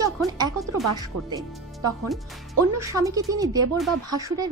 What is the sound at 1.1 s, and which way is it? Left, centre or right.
Speech, right.